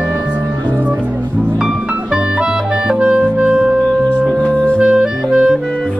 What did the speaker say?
(no speech)